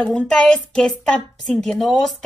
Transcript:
Pregunta es, ¿qué está sintiendo Oscar?